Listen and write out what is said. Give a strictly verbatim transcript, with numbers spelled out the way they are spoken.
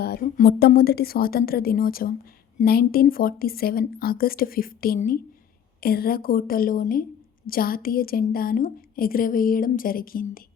మొట్టమొదటి స్వాతంత్ర దినోత్సవం nineteen forty seven August ఫిఫ్టీన్ని ఎర్రకోటలోనే జాతీయ జెండాను ఎగురవేయడం జరిగింది.